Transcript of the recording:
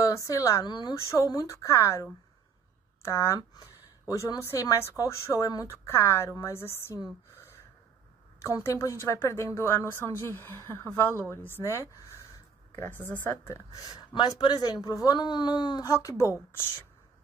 Sei lá, num show muito caro, tá? Hoje eu não sei mais qual show é muito caro, mas assim, com o tempo a gente vai perdendo a noção de valores, né? Graças a Satã. Mas, por exemplo, eu vou num Rockbolt.